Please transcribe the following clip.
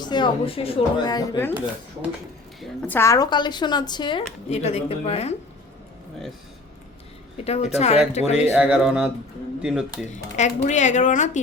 অবশ্যই শোরুমে আসবেন। আচ্ছা, আরো কালেকশন আছে, এটা দেখতে পারেন। এটা হচ্ছে এটা হচ্ছে 1 আরেকটা কালেকশন। ভরি 11 আনা 3 রত্তি। 1 ভরি 11 আনা।